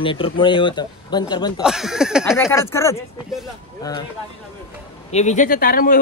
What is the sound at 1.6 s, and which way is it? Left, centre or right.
Speech, centre.